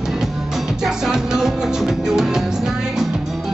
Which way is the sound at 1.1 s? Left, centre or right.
Centre.